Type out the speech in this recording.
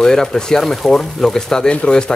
Poder apreciar mejor lo que está dentro de esta